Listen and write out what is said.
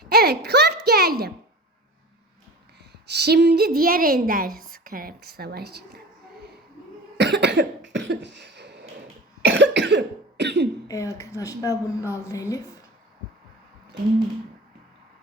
Evet, Colt geldi. Şimdi diğer Ender Scarab Savaşçılar. Arkadaşlar bunu da aldı Elif.